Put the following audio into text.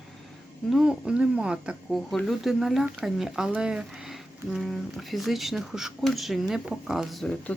Ну, нема такого. Люди налякані, але фізичних ушкоджень не показують.